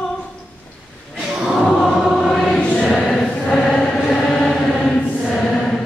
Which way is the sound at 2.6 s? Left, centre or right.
Centre.